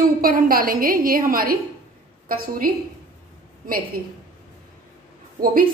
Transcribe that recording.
ऊपर हम डालेंगे ये हमारी कसूरी मेथी, वो भी।